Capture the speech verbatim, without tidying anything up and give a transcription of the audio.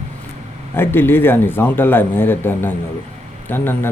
အဲ့တစ်လေးဆယ်ကနေစောင်းတက်လိုက်မယ်တဲ့တန်းတန်းကျွန်တော်တို့တန်းတန်း။